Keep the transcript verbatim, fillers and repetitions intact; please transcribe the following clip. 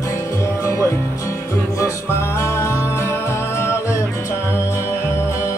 And a waitress who will smile every time.